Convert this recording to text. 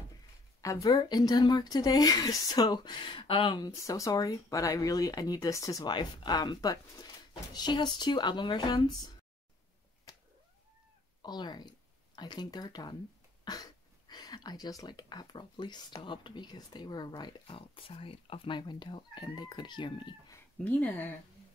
ever in Denmark today. So, so sorry, but I need this to survive. But she has two album versions. Alright, I think they're done. I just like abruptly stopped because they were right outside of my window and they could hear me. Mina!